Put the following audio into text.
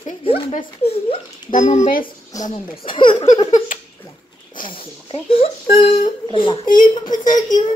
Sí, dame un beso. Dame un beso, dame un beso. Ya, tranquilo, ¿ok? Relaja. Yo pensaba que iba.